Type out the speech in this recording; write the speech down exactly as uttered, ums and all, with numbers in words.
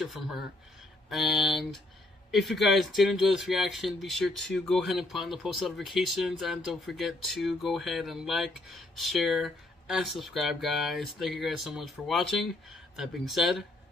From her. And if you guys did enjoy this reaction, be sure to go ahead and put on the post notifications, and don't forget to go ahead and like, share, and subscribe, guys. Thank you guys so much for watching. That being said,